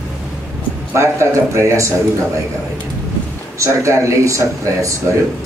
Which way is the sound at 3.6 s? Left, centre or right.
Right.